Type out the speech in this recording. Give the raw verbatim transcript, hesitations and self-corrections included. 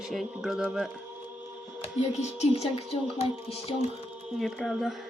Gotowe. Jakiś cing ciang ciąg, majtki ściąg. Nieprawda.